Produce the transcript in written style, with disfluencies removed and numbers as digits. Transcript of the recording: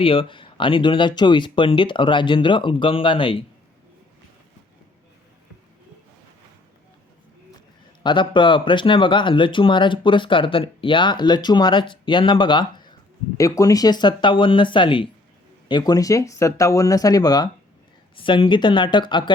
आणि 2024 पंडित राजेंद्र गंगानाई. आता प्रश्न आहे बघा, लच्छू महाराज पुरस्कार. तर या लच्छू महाराज यांना बघा 1957 साली बघा संगीत नाटक.